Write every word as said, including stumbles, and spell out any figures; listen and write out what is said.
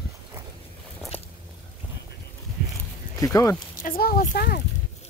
Keep going. As well, what's that?